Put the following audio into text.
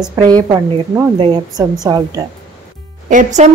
Spray பண்ணிடணும் இந்த Epsom சால்ட்டை. Epsom.